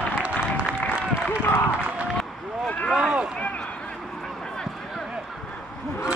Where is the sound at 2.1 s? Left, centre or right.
Centre.